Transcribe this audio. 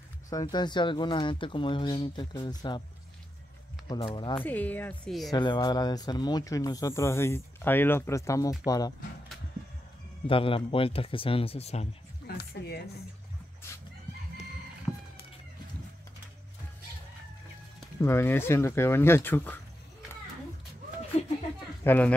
Entonces, si alguna gente, como dijo Dianita, que desea colaborar. Sí, así es. Se le va a agradecer mucho y nosotros ahí los prestamos para dar las vueltas que sean necesarias. Así es. Me venía diciendo que yo venía chuco. Ya lo